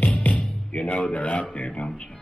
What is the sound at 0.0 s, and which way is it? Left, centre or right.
Music, left.